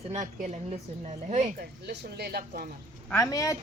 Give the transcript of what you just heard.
नात केला आणि लसूण लावलाय होय. लसूण लय लागतो आम्हाला. आम्ही.